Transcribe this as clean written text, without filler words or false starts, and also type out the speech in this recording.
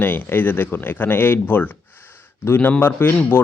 নেই। এই যে দেখুন, এখানে 8 ভোল্ট, 2 নম্বর পিন।